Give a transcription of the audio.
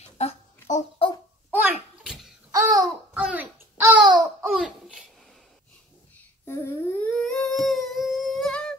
Oh, oh, oh, orange. Oh, orange. Oh, orange. Ooh.